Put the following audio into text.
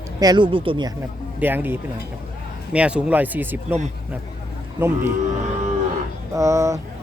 แม่ลูกลูกตัวเมียนะครับแดงดีพี่น้องครับแม่สูง140นมนะครับ นมดี